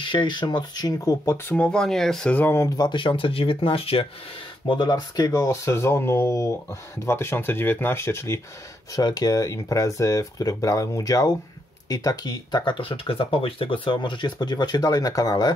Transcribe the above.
Dzisiejszym odcinku podsumowanie sezonu 2019, modelarskiego sezonu 2019, czyli wszelkie imprezy, w których brałem udział i taka troszeczkę zapowiedź tego, co możecie spodziewać się dalej na kanale.